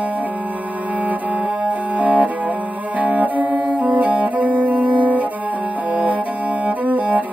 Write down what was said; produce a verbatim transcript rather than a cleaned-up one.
(no speech)